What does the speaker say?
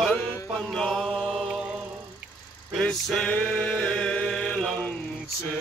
Lalpana pe zel ang che.